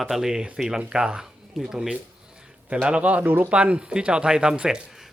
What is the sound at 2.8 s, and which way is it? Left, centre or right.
Speech, right.